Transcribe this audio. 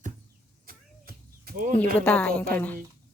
โอ้ อยู่กับตายังทางนั้น